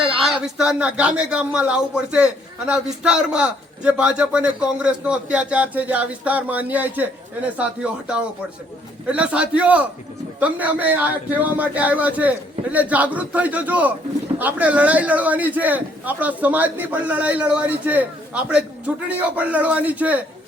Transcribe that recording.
આ વિસ્તારના ગામે ગામમાં લાવવું પડશે અને આ વિસ્તારમાં જે ભાજપ અને કોંગ્રેસનો અત્યાચાર છે, જે આ વિસ્તારમાં અન્યાય છે, એને સાથીઓ હટાવવો પડશે. એટલે સાથીઓ, તમને અમે આ કહેવા માટે આવ્યા છે, એટલે જાગૃત થઈ જજો. આપણે લડાઈ લડવાની છે, આપણા સમાજની પણ લડાઈ લડવાની છે, આપણે ચૂંટણીઓ પણ લડવાની છે.